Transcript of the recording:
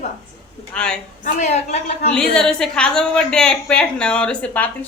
আয়। আমি একলা একলা খাবো। লিজার হইছে খাজা বাবার ডেক পেট না, ওর হইছে পাতিল।